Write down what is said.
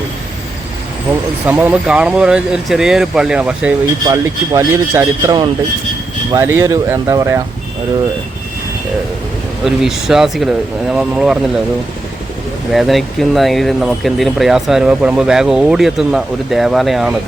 അപ്പം സംഭവം നമുക്ക് കാണുമ്പോൾ ഒരു ചെറിയൊരു പള്ളിയാണ്. പക്ഷേ ഈ പള്ളിക്ക് വലിയൊരു ചരിത്രമുണ്ട്. വലിയൊരു എന്താ പറയുക, ഒരു വിശ്വാസികൾ, നമ്മൾ പറഞ്ഞില്ല, ഒരു വേദനിക്കുന്ന നമുക്ക് എന്തെങ്കിലും പ്രയാസം അനുഭവപ്പെടുമ്പോൾ വേഗം ഓടിയെത്തുന്ന ഒരു ദേവാലയമാണിത്.